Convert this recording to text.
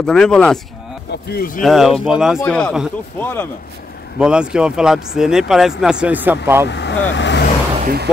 Também, Bolanski? Ah, tá friozinho hoje, o Bolanski eu tô fora, meu. Bolanski, eu vou falar pra você, nem parece que nasceu em São Paulo. É.